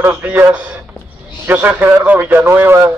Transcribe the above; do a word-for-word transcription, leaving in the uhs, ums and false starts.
Buenos días. Yo soy Gerardo Villanueva.